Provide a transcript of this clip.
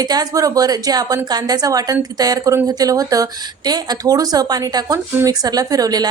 त्याचबरोबर जे आपण कांद्याचं वाटण तयार करून घेतलेलं होतं ते थोडंसं पाणी टाकून मिक्सरला फिरवलेलं.